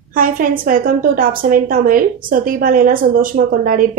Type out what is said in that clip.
Hi friends, welcome to Top 7 Tamil. So தீபாவளியெல்லாம் சந்தோஷமாக கொண்டாடி.